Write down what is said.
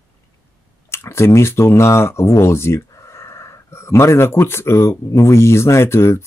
Це місто на Волзі. Марина Куц, ну ви її знаєте,